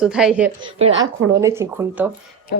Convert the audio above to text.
થાય છે, પણ આ ખૂણો નથી ખુલતો.